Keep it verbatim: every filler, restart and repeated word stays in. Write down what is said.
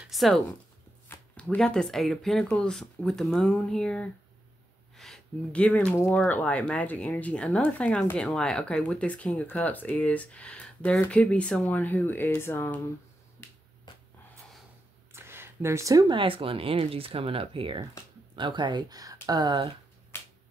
So we got this Eight of Pentacles with the moon here, giving more like magic energy. Another thing I'm getting, like, okay, with this King of Cups is there could be someone who is, um, there's two masculine energies coming up here. Okay. Uh,